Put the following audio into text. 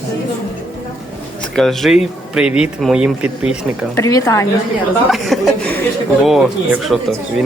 Скажи привіт моїм підписникам. Привіт, Аня. Во, якщо то він.